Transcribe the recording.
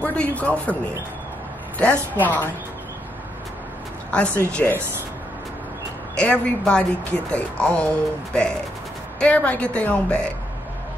Where do you go from there? That's why I suggest everybody get their own bag. Everybody get their own bag.